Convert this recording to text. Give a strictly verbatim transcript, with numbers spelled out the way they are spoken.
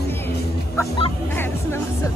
I had to smell so.